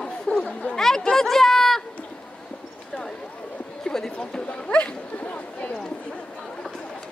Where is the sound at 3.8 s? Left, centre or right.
Centre.